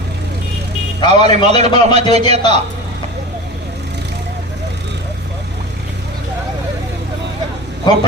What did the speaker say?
రావాలి మొదటి బహుమతి విజేత.